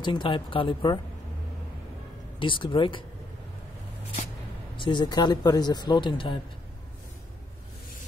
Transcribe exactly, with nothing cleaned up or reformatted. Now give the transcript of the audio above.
Type caliper, disc brake. See, the caliper is a floating type.